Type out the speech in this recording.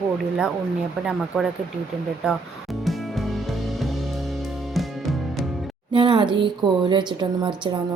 കൂടിയുള്ള ഉണ്ണിയപ്പം നമുക്കിവിടെ കിട്ടിയിട്ടുണ്ട് കേട്ടോ. ഞാൻ ആദ്യം ഈ കോല് വെച്ചിട്ടൊന്ന് മറിച്ചിടാൻ.